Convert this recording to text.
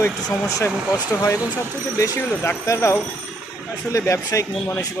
একটু সমস্যা এবং কষ্ট হয়। এবং সবচেয়ে বেশি হলো ডাক্তাররাও আসলে ব্যবসায়িক মন মানসিকতা।